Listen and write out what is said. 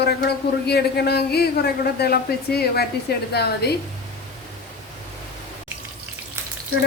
കുറെ കൂടെ കുറുകിയെടുക്കണമെങ്കിൽ കുറെ കൂടെ തിളപ്പിച്ച് വറ്റിച്ചെടുത്താൽ മതി. ഇവിടെ.